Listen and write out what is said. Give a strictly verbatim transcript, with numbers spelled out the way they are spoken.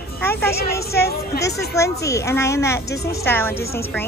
Hi fashionistas, this is Lindsay and I am at Disney Style in Disney Springs.